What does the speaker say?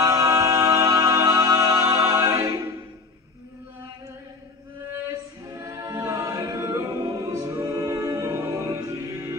Will I ever tell?